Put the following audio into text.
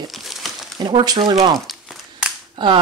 And it works really well.